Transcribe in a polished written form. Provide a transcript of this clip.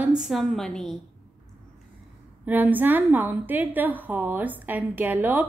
Some money. Ramzan mounted the horse and galloped.